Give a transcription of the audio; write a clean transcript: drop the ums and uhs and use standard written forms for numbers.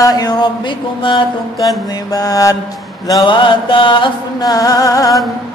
ربكما تكذبان؟ ذواتا أفنان.